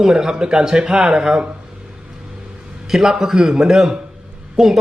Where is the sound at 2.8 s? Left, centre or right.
Centre.